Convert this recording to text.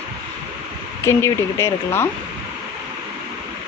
கிண்டி விட்டுக்கிட்டே இருக்கலாம்.